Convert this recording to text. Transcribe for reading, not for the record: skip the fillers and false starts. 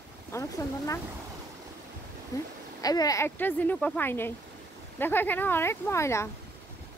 অনেক সুন্দর না? এবার একটা ঝিনুকও পাই নাই। দেখো এখানে অনেক ময়লা।